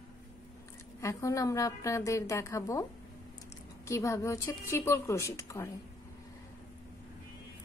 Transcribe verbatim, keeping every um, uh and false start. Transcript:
এখন আমরা আপনাদের দেখাবো কিভাবে হচ্ছে ট্রিপল ক্রোশেট করে।